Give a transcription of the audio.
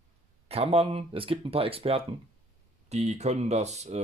Kann man, es gibt ein paar Experten, die können das